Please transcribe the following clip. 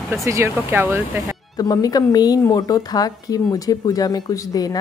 Procedure को क्या बोलते हैं। तो मम्मी का मेन मोटो था कि मुझे पूजा में कुछ देना।